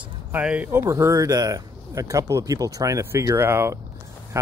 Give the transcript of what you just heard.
I overheard a couple of people trying to figure out how